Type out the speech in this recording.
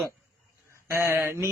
நீ.